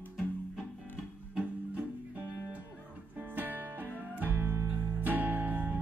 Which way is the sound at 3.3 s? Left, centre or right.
Right.